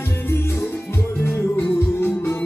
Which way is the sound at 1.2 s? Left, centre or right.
Left.